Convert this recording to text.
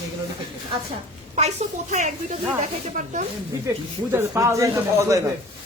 আচ্ছা, পাইছো কোথায়? এক দুইটা যদি দেখাইতে পারতাম। পাওয়া যায় না। পাওয়া যায় না।